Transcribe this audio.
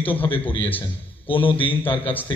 ভাবে পড়িয়েছেন। কোনো দিন তার কাছ থেকে।